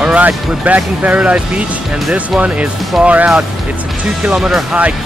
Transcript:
Alright, we're back in Paradise Beach and this one is far out. It's a 2-kilometer hike.